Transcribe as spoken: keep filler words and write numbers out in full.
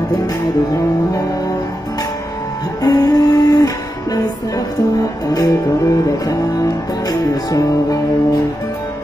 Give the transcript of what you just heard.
てないでよ。会えないスタッフとアルコールで乾杯をしよう。